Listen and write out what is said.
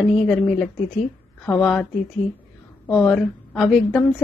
नहीं गर्मी लगती थी, हवा आती थी, और अब एकदम से।